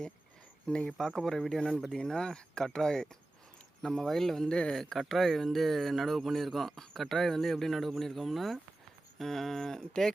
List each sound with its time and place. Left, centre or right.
0.7 s speech: left